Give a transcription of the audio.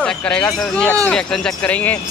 Check करेगा sir, reaction check करेंगे।